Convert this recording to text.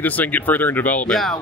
This thing get further in development. Yeah.